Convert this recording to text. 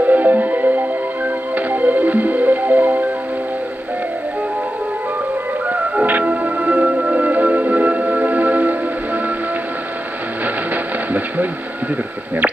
Ночной дивертисмент.